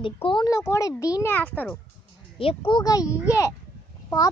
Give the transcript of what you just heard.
కోన్లో కూడా దీన్నే వేస్తారు ఎక్కువగా. ఇయ్యే.